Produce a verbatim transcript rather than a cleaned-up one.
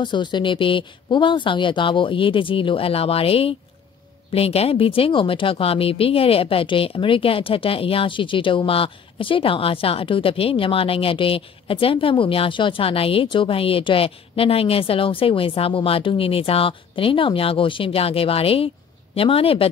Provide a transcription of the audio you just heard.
ဆိုဆွေးနွေးပြီး ပူးပေါင်းဆောင်ရွက်သွားဖို့ အရေးတကြီးလိုအပ်လာပါတယ်။ ဘလင်ကန် ဘီကျင်းကိုမထွက်ခွာမီ ပြီးခဲ့တဲ့အပတ်တွင် အမေရိကန်အထက်တန်းအရာရှိကြီးတဦးမှ အရှေ့တောင်အာရှ အထူးသဖြင့် မြန်မာနိုင်ငံတွင် အကြမ်းဖက်မှုများလျှော့ချနိုင်ရေးကြိုးပမ်းရေးအတွက် နှစ်နိုင်ငံစလုံးစိတ်ဝင်စားမှုမှာတူညီနေကြောင်း သတင်းထောက်များကိုရှင်းပြခဲ့ပါတယ်။ မြန်မာနဲ့ပတ်